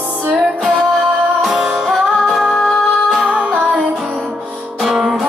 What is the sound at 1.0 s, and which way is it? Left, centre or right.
Music, right.